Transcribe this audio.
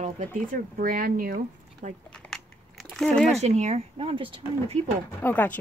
But these are brand new. Like, so much in here. No, I'm just telling the people. Oh, gotcha.